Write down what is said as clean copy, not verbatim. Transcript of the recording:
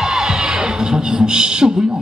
Je vois qu'ils sont chauds bouillants.